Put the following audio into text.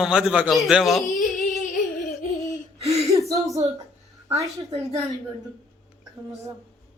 Hadi bakalım devam. Soğuk soğuk. Ay şurada bir tane gördüm. Kırmızı.